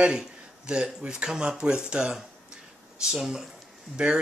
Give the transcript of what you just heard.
That we've come up with some berry.